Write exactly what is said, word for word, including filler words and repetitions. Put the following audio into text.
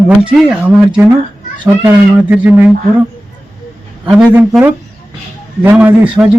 বলছি, আমার যেন সরকার আমাদের জন্য এই করুক, আবেদন করুক যে আমাদের সহযোগিতা।